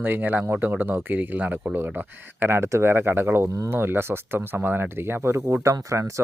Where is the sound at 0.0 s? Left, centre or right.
Right.